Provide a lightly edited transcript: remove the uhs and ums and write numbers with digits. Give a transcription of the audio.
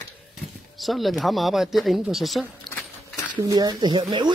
Så lader vi ham arbejde derinde for sig selv. Så skal vi lige have alt det her med ud.